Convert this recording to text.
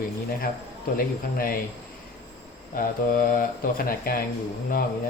อย่างนี้นะครับ ตัวเล็กอยู่ข้างใน ตัวขนาดกลางอยู่ข้างนอกนี้นะ